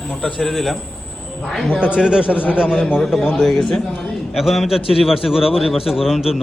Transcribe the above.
মোটরটা ছেড়ে দিলাম। মোটরটা ছেড়ে দেওয়ার সাথে সাথে আমাদের মোটরটা বন্ধ হয়ে গেছে। এখন আমি চাচ্ছি রিভার্সে ঘোরাবো। রিভার্সে ঘোরানোর জন্য।